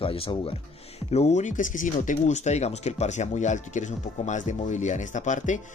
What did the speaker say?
Vayas a jugar. Lo único es que si no te gusta, digamos que el par sea muy alto y quieres un poco más de movilidad en esta parte,